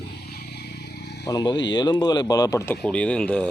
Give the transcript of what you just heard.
பண்ணும்போது எலும்புகளை பலப்படுத்தக்கூடியது இந்த.